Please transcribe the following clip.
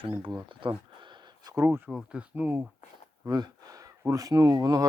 Не було. То там скручував, тиснув, вручну, воно.